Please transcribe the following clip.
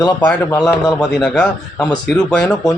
இதெல்லாம் பாயிண்ட் நல்லா இருந்தாலும் பார்த்தீங்கன்னாக்கா நம்ம சிறு பையனை கொஞ்சம்.